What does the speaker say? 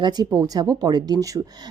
পৌঁছাবো পরের দিন।